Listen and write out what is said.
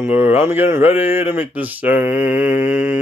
I'm getting ready to meet the saints.